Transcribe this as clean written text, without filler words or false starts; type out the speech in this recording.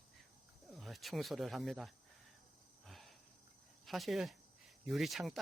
청소를 합니다. 사실 유리창.